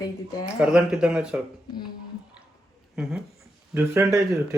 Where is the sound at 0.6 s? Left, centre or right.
Centre.